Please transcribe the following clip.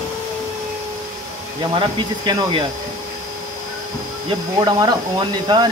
ये हमारा piece scan हो गया। ये बोर्ड हमारा ऑन नहीं था।